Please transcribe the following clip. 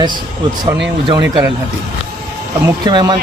ગણેશ ઉત્સવની ઉજવણી કરેલ હતી. મુખ્ય મહેમાન.